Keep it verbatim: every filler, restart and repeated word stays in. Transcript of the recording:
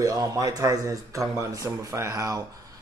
Um, Mike Tyson is talking about in the summer fight how.